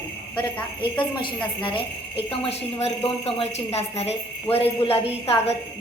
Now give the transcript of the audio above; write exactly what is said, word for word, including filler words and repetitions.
बरं का. एकच मशीन असणार आहे. एका मशीनवर दोन कमळ चिन्ह असणार आहे. वर एक गुलाबी कागद.